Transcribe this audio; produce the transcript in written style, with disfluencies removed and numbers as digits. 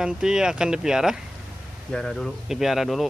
Nanti akan dipiara? Piara dulu. Dipiara dulu.